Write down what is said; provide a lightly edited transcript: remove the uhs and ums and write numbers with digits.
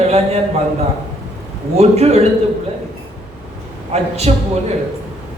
இளைஞன் வந்தான். ஒரு எழுத்து பிள்ளை, அச்சு போல எழுத்து.